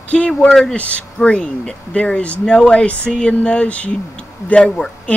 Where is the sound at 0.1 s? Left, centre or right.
Centre.